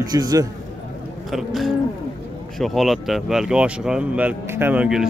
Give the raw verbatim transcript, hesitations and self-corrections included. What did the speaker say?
Uch yuz qirq shu holatda, balki oshiq ham, balki kam ham kelishi.